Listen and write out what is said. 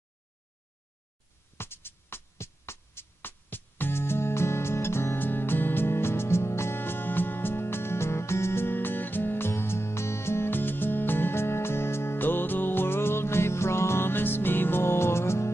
Though the world may promise me more.